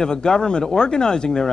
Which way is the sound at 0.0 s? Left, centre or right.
Centre.